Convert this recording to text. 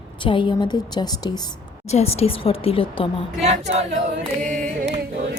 চাই আমাদের justice, justice for Tilottama. চলো রে।